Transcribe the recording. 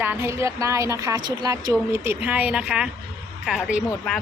การให้เลือกได้นะคะ ชุดลากจูงมีติดให้นะคะ ค่ะรีโมทวาล์ว